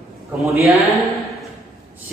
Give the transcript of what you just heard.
Kemudian.